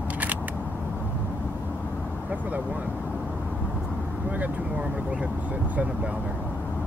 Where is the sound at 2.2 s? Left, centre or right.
Right.